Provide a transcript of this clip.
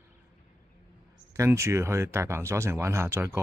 跟住去大鵬所城玩下，再過。